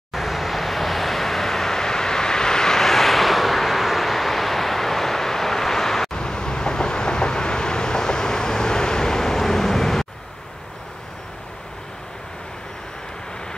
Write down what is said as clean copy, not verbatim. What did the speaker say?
(no speech)